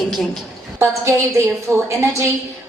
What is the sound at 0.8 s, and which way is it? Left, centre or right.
A woman's voice, right.